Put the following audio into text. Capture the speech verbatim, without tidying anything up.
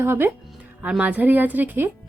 হবে। আর মাঝারি আঁচ রেখে।